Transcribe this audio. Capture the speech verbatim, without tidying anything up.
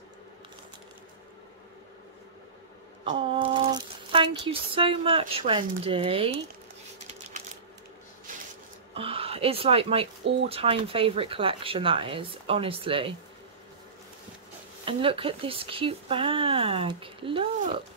Oh, thank you so much, Wendy. Oh, it's like my all-time favourite collection, that is, honestly. And look at this cute bag. Look.